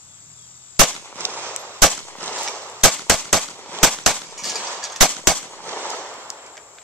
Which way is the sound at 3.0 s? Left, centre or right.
Centre.